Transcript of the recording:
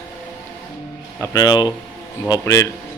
আপনারাও ভবপুরের।